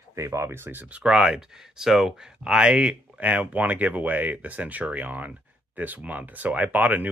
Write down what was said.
They've obviously subscribed. So I want to give away the Centurion this month. So I bought a new